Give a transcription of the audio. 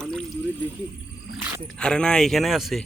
অনেক দূরে দেখি। আরে না, এখানে আছে।